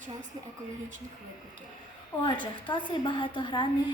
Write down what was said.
Сучасних екологічних викликів. Отже, хто цей багатогранний